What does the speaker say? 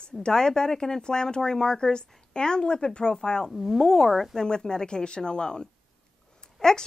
diabetic and inflammatory markers, and lipid profile more than with medication alone.